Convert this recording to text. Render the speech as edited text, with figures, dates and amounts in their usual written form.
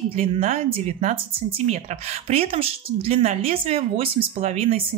Длина 19 см. При этом длина лезвия 8,5 см.